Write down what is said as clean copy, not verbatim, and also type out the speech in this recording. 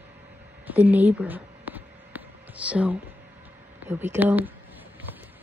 The Neighbor. So, here we go.